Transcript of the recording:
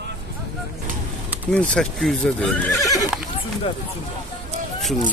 1800-ə deyirlər. Üçündədir, üçündə. Üçündə.